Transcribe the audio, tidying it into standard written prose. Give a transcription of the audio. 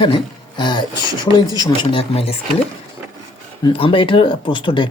এখানে 16 ইঞ্চি সমান সমান 1 মাইল স্কেলে আমরা এটার প্রস্থটা।